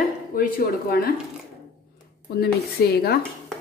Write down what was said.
ഒഴിച്ചു കൊടുക്കുവാണ്. ഒന്ന് മിക്സ് ചെയ്യുക.